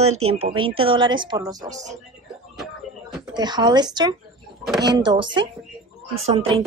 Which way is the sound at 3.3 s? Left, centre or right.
Centre.